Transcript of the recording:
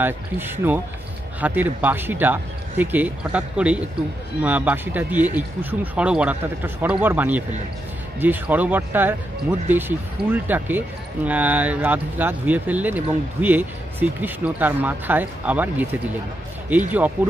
কৃষ্ণ হাতের বাঁশিটা থেকে হঠাৎ করেই একটু বাঁশিটা দিয়ে এই কুসুম সরোবর, অর্থাৎ একটা সরোবর বানিয়ে ফেললেন। যে সরোবরটার মধ্যে সেই ফুলটাকে রাধিকা ধুয়ে ফেললেন এবং ধুয়ে শ্রীকৃষ্ণ তার মাথায় আবার গেঁথে দিলেন। এই যে অপরূপ।